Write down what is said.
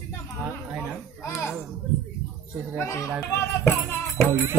ఆయన.